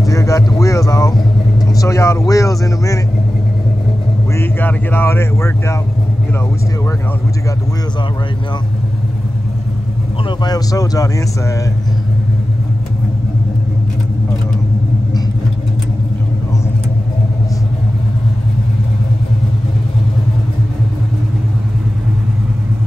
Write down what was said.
Still got the wheels on. I'm show y'all the wheels in a minute. We gotta get all that worked out. You know, we still working on it. We just got the wheels off right now. I don't know if I ever showed y'all the inside. Hold on. There we go.